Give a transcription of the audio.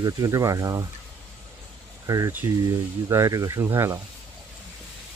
这个砧板上开始去移栽这个生菜了。